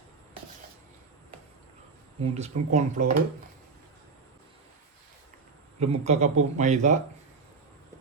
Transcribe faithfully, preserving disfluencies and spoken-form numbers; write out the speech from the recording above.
മൂന്ന് teaspoon cornflour, ഒരു മുക്കാൽ കപ്പ് മൈദ.